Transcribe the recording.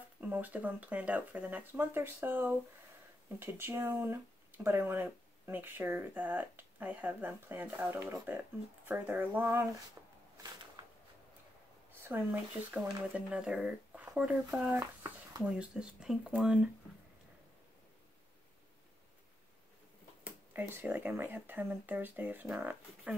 Most of them planned out for the next month or so into June, but I want to make sure that I have them planned out a little bit further along. So I might just go in with another quarter box. We'll use this pink one. I just feel like I might have time on Thursday. If not, I'm